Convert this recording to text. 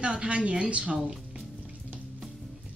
到它粘稠。